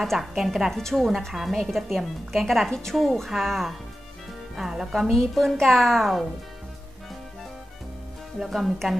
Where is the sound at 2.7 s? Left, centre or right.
Centre.